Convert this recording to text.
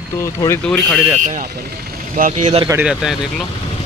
तो थोड़ी दूर ही खड़े रहते हैं यहाँ पर, बाकी इधर खड़े रहते हैं, देख लो।